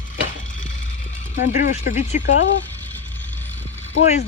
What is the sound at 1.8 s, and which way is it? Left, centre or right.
Speech, left.